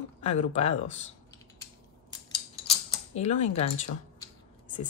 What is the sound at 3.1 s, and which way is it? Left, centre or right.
Speech, centre.